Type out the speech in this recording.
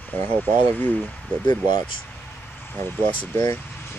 And I hope all of you that did watch have a blessed day.